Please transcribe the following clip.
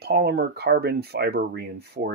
Polymer carbon fiber reinforced.